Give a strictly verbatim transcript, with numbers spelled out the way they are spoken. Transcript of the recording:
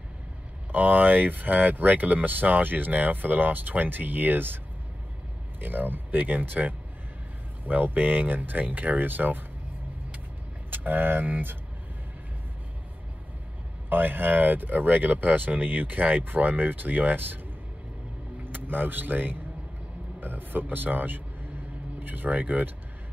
I've had regular massages now for the last twenty years. You know, I'm big into well-being and taking care of yourself. And I had a regular person in the U K before I moved to the U S, mostly uh, foot massage, which was very good.